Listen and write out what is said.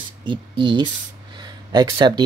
It is, except